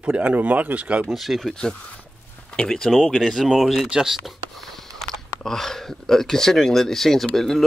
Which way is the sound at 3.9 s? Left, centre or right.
Centre.